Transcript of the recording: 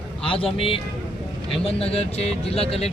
आज आम्ही अहमदनगरचे जिल्हा कलेक्टर.